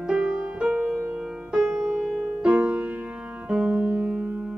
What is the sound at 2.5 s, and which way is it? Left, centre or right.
Music, right.